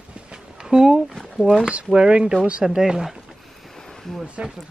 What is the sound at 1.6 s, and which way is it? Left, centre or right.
Speech, right.